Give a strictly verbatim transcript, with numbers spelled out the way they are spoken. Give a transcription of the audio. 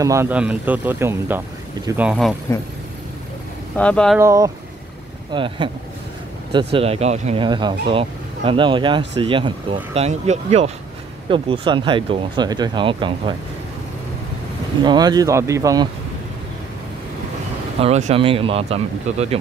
妈咱们多多点我们到，也就刚好，拜拜喽。哎，这次来高雄，就想说，反正我现在时间很多，但又又又不算太多，所以就想要赶快，赶快去找地方啊。好了，下面个嘛，咱们多多点。